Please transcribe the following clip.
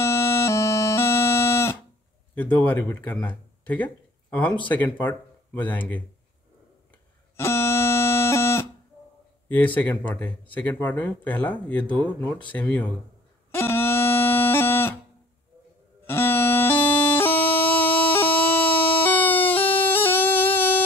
ये दो बार रिपीट करना है, ठीक है। अब हम सेकंड पार्ट बजाएंगे। ये सेकंड पार्ट है। सेकंड पार्ट में पहला ये दो नोट सेम ही होगा।